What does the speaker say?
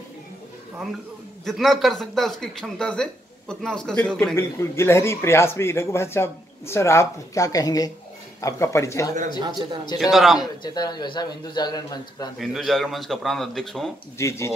हम जितना कर सकता है उसकी क्षमता से उतना उसका सहयोग लेंगे। बिल्कुल गिलहरी प्रयास भी। रघु भाई साहब, सर आप क्या कहेंगे, आपका परिचय? चेताराम। चेताराम जी साहब, हिंदू जागरण मंच प्रांत। हिंदू जागरण मंच का प्रांत अध्यक्ष हूँ। जी जी।